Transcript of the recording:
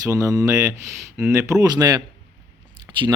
Воно не пружне, чи